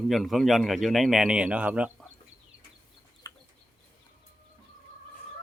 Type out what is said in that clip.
ความย่นความย่อนก็อยู่ในแม่นี่เนาะครับเนาะ